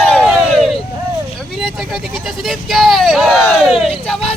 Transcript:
Veer Chakravarti Kichcha ಸುದೀಪ್ಗೆ. Kichcha.